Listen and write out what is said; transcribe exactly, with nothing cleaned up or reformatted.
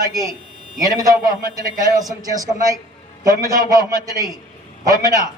ఎనిమిదవ బహుమతిని కైవసం చేసుకున్నాయి. తొమ్మిదవ బహుమతిని బొమ్మిన.